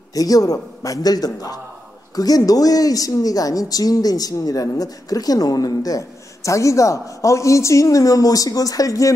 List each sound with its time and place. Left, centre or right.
0.1 s speech: left